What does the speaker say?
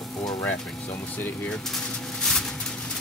Before wrapping. So I'm gonna sit it here.